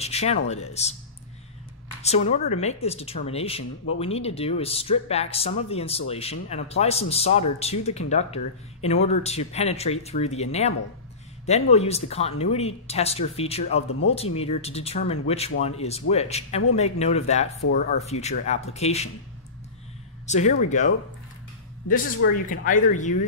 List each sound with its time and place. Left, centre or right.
0.0 s speech: centre
2.0 s speech: centre
20.2 s speech: left